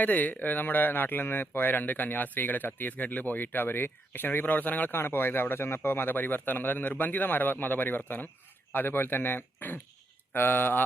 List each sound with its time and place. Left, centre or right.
0.0 s speech: left